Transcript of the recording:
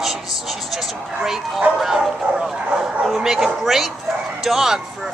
She's just a great all-round girl and would make a great dog for a